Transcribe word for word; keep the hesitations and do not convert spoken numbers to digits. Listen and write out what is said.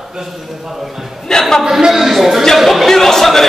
Ναι, μα γι' αυτό πληρώσαμε ρε.